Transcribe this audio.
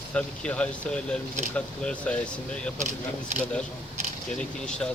Tabii ki hayırseverlerimizin katkıları sayesinde yapabildiğimiz kadar gerek inşaat.